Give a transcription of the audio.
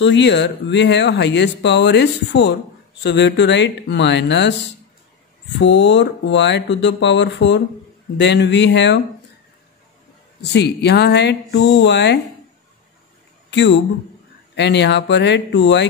So here we have highest power is 4. So we have to write minus 4y to the power 4. Then we have, see, यहाँ है 2y cube and यहाँ पर है 2y.